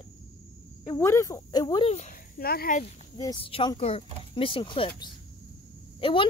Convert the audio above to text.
It would have not had this chunk or missing clips. It wouldn't.